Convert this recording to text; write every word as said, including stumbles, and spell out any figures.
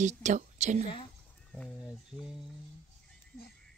Chậu trên.